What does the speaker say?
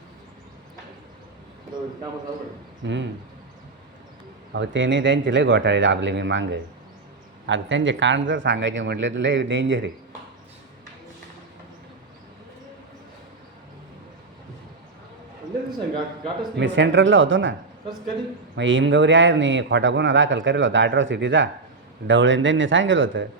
कामच अवघड आहे. अहो, ते नाही, त्यांचे लय घोटाळे दाबले मी मांग. आता त्यांचे कान जर सांगायचे म्हटले तर लय डेंजर आहे. लय दिवसांनी गाठच नाही. मी सेंट्रलला होतो ना. कसं कधी? मग हिमगौरी आहे नाही, खोटा गुन्हा दाखल करेल होता अॅट्रॉसिटीचा. ढवळेन त्यांनी सांगेल होतं.